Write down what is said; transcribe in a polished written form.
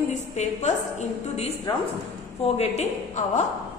These papers into these drums for getting our